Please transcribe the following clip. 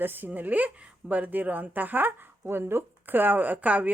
ಛಂದಸ್ಸಿನಲ್ಲಿ ಬರೆದಿರುವಂತಹ ಒಂದು ಕಾವ್ಯ.